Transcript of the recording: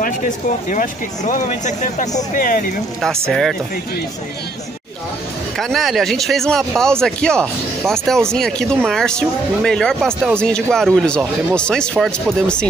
Eu acho que provavelmente isso aqui deve estar com o PL, viu? Tá certo. Feito isso aí, viu? Canalha, a gente fez uma pausa aqui, ó. Pastelzinho aqui do Márcio, o melhor pastelzinho de Guarulhos, ó. Emoções fortes podemos sentir.